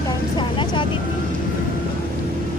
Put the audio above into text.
Time से आना चाहती थी।